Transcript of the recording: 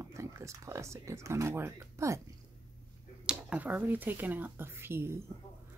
I don't think this plastic is gonna work, but I've already taken out a few.